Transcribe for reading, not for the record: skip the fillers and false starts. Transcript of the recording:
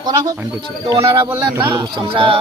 করা হোক। তো ওনারা বললেন না, আমরা।